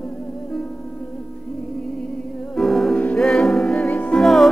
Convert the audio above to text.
შენთვის.